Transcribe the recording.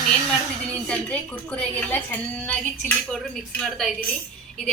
ಏನು ಮಾಡ್ತಿದ್ದೀನಿ ಅಂತಂದರೆ, ಕುರ್ಕುರೆಗೆಲ್ಲ ಚೆನ್ನಾಗಿ chilli powder mix ಮಾಡ್ತಾ ಇದ್ದೀನಿ.